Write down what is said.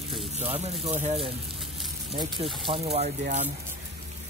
Tree. So I'm going to go ahead and make sure there's plenty of water down.